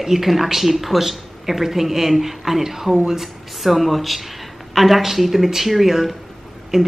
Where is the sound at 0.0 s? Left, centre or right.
Centre.